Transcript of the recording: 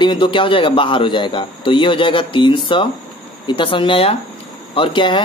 में 2 क्या हो जाएगा, बाहर हो जाएगा, तो ये हो जाएगा 300। इतना समझ में आया। और क्या है?